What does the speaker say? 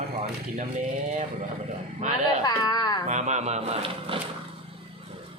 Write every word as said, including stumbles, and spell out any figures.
ถอนกินน้ำเน่ผมว่ามาถอนมาเด้อ เลยค่ะ มามามามา